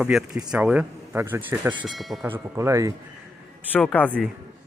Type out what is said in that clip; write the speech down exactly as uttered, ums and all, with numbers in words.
Kobietki chciały, także dzisiaj też wszystko pokażę po kolei. Przy okazji.